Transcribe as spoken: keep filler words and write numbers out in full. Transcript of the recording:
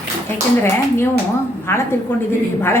ಯಾಕೆಂದರೆ ನೀವು ಭಾಳ ತಿಳ್ಕೊಂಡಿದ್ದೀರಿ, ಭಾಳ.